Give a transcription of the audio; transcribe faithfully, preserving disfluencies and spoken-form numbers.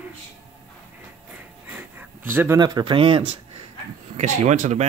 Zipping up her pants because she went to the bathroom.